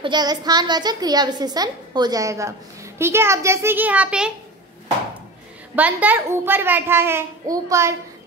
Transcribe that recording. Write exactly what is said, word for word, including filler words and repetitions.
हो जाएगा, स्थानवाचक क्रिया विशेषण हो जाएगा। ठीक है, अब जैसे कि यहाँ पे बंदर ऊपर बैठा है, ऊपर।